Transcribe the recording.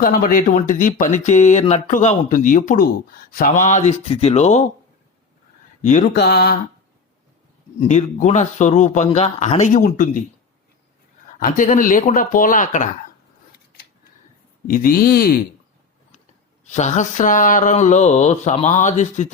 కనబడేటువంటిది పనిచేయనట్లుగా ఉంటుంది. ఎప్పుడు? సమాధి స్థితిలో ఎరుక నిర్గుణ స్వరూపంగా అణగి ఉంటుంది. అంతేగాని లేకుండా పోలా అక్కడ. ఇది సహస్రారంలో సమాధి స్థితి.